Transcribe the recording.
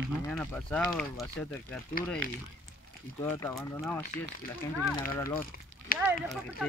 Mañana pasado va a ser otra criatura y todo está abandonado, así es que la gente viene a agarrar al otro. Para que esté.